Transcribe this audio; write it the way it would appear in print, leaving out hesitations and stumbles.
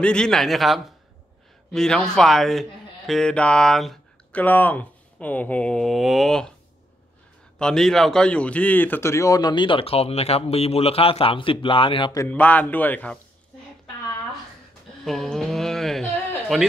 นี่ที่ไหนเนี่ยครับ มีทั้งไฟ เพดาน กล้อง โอ้โห ตอนนี้เราก็อยู่ที่ studio nonny.com นะครับ มีมูลค่า 30 ล้านนะครับ เป็นบ้านด้วยครับ แสบตา โอ้ย วันนี้